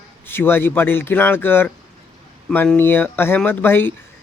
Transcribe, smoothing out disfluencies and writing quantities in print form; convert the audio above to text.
शिवाजी पाटील किन्हाळकर, माननीय अहमदभाई.